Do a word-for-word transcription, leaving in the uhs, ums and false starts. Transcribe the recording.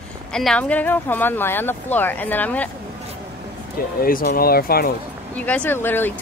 And now I'm gonna go home and lie on the floor, and then I'm gonna get A's on all our finals. You guys are literally